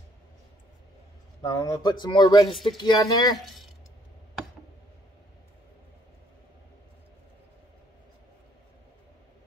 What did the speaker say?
Now I'm going to put some more red and sticky on there.